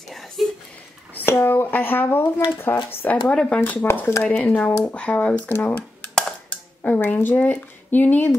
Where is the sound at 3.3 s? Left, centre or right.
Centre.